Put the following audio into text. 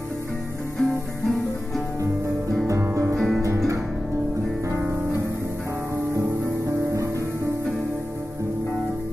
(no speech)